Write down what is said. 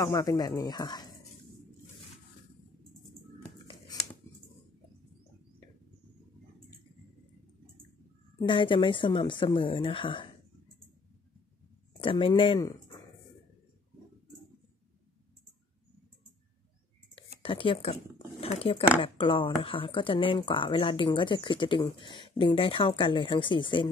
ออกมาเป็นแบบนี้ค่ะ ได้จะไม่สม่ำเสมอนะคะ จะไม่แน่น ถ้าเทียบกับแบบกรอนะคะ ก็จะแน่นกว่า เวลาดึงก็จะคือจะดึงได้เท่ากันเลยทั้ง4เส้น